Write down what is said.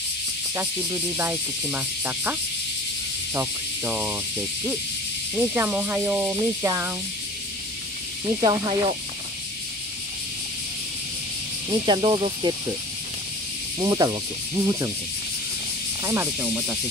久しぶりバイク来ましたか？特等席。みーちゃんもおはよう。みーちゃん。みーちゃんおはよう。みーちゃんどうぞステップ。もも太郎は今日。ももちゃんこ。はい、まるちゃんお待たせ。